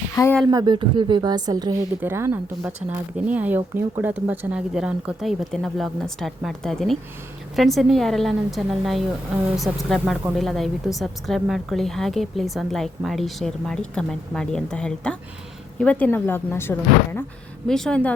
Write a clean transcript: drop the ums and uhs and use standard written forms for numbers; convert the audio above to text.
Hi all my beautiful viewers, ಎಲ್ಲರೂ ಹೇಗಿದ್ದೀರಾ? ನಾನು ತುಂಬ ಚೆನ್ನಾಗಿದ್ದೀನಿ. I hope ನೀವು ಕೂಡ ತುಂಬ ಚೆನ್ನಾಗಿದ್ದೀರಾ ಅನ್ಕೋತಾ ಇವತ್ತಿನ ವ್ಲಾಗ್ನ ಸ್ಟಾರ್ಟ್ ಮಾಡ್ತಾ ಇದ್ದೀನಿ. ಫ್ರೆಂಡ್ಸ್, ಇನ್ನು ಯಾರೆಲ್ಲ ನನ್ನ ಚಾನಲ್ನ ಸಬ್ಸ್ಕ್ರೈಬ್ ಮಾಡ್ಕೊಂಡಿಲ್ಲ, ದಯವಿಟ್ಟು ಸಬ್ಸ್ಕ್ರೈಬ್ ಮಾಡ್ಕೊಳ್ಳಿ. ಹಾಗೆ ಪ್ಲೀಸ್ ಒಂದು ಲೈಕ್ ಮಾಡಿ, ಶೇರ್ ಮಾಡಿ, ಕಮೆಂಟ್ ಮಾಡಿ ಅಂತ ಹೇಳ್ತಾ ಇವತ್ತಿನ ವ್ಲಾಗ್ನ ಶುರು ಮಾಡೋಣ. ಮೀಶೋಯಿಂದ.